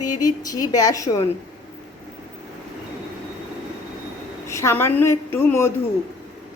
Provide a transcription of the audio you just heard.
দিয়ে দিচ্ছি বেসন, সামান্য একটু মধু।